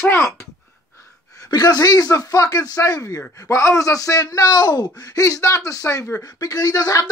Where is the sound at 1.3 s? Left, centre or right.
Left.